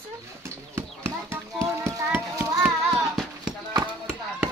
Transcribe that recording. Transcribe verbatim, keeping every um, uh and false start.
Ba't ako natatawa?